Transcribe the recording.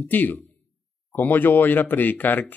Sentido. ¿Cómo yo voy a ir a predicar?